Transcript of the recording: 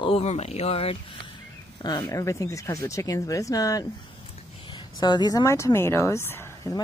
Over my yard. Everybody thinks it's because of the chickens, but it's not. So these are my tomatoes. These are my